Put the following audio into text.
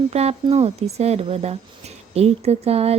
प्राप्नोति सर्वदा। एककाल।